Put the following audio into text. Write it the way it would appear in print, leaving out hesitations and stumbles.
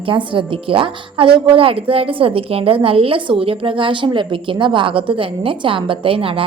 ശ്രദ്ധിക്കുക. അതേപോലെ അടുത്തതായിട്ട് ശ്രദ്ധിക്കേണ്ടത് നല്ല സൂര്യപ്രകാശം ലഭിക്കുന്ന ഭാഗത്ത് തന്നെ ചാമ്പത്തൈ നടാൻ.